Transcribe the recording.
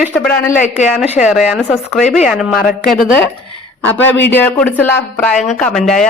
ഇഷ്ടപ്പെടാനും like ചെയ്യാനും share ചെയ്യാനും subscribe ചെയ്യാനും മറക്കരുത്. അപ്പൊ വീഡിയോയെ കുറിച്ചുള്ള അഭിപ്രായങ്ങൾ കമന്റായി.